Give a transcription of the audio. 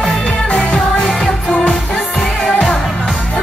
Jag är helt ointresserad.